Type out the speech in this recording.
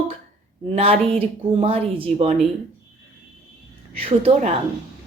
নারীর কুমারী জীবনে। সুতরাং।